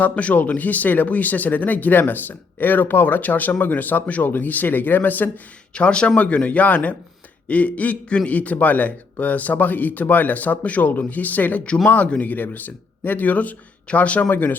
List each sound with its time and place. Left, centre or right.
0.0 s speech: left
5.7 s speech: centre